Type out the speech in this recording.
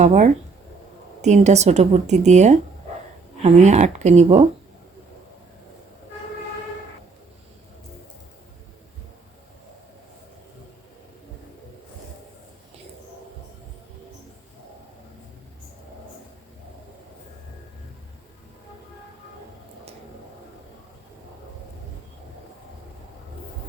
আবার তিনটা ছোটো পট্টি দিয়ে আমি আটকে নিব।